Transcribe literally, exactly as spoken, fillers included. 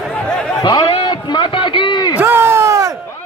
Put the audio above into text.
भारत माता की जय।